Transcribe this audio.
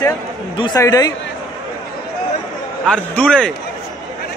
দু সাইডেই, আর দূরে।